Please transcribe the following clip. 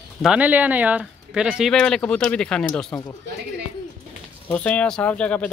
दाने ले आना यार, फिर हसीब भाई वाले कबूतर भी दिखाने दोस्तों को। दोस्तों यहाँ साफ जगह पे।